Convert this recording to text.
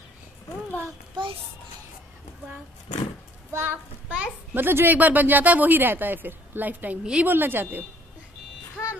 वापस वापस। मतलब जो एक बार बन जाता है वही रहता है फिर लाइफ टाइम, यही बोलना चाहते हो? हाँ।